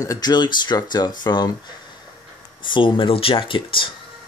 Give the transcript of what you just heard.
A drill instructor from Full Metal Jacket.